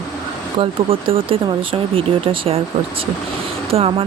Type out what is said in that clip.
গল্প করতে করতে তোমাদের সঙ্গে ভিডিওটা শেয়ার করছি। তো আমার।